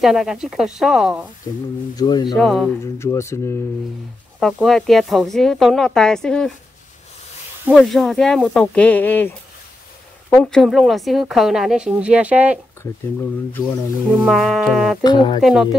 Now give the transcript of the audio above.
Cho nó cái chiếc khẩu sọ. Cái nó chúa nó chúa xin. Tao có hai tia thầu xíu tao nó tài xíu mua giò thế một tàu kê bông trầm lông là xíu khờ nè nên xin chia sẻ. Khờ tiền lông nó chúa nó. Nhưng mà thứ tên nó.